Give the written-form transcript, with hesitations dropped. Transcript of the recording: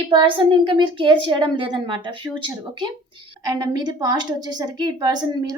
ఈ పర్సన్ ఇంకా మీరు కేర్ చేయడం లేదనమాట future. Okay. And మీది పాస్ట్ వచ్చేసరికి ఈ పర్సన్ మీరు.